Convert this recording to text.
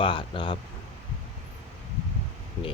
บาทนะครับ นี่